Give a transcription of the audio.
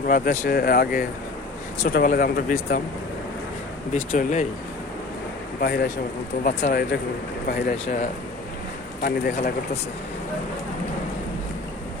আমরা দেশে আগে ছোটোবেলায় আমরা ভিজতাম, বৃষ্টি হইলেই বাহিরে এসে পড়তাম। তো বাচ্চারা এরকম বাহিরে এসে পানি দিয়ে খেলা করতেছে।